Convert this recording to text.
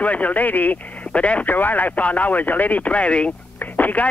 Was a lady, but after a while I found out it was a lady driving. She got